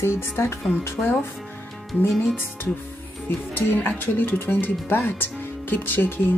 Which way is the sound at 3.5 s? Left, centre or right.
Left.